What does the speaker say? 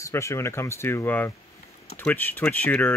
Especially when it comes to Twitch shooter.